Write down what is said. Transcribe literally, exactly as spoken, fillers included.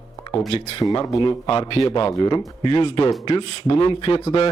objektifim var. Bunu R P'ye bağlıyorum. yüz dört yüz. Bunun fiyatı da